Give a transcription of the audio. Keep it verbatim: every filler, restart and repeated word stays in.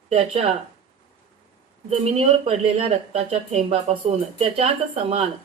त्याच्या जमिनीवर पडलेल्या रक्ताच्या थेंबापासून त्याच्याच समान.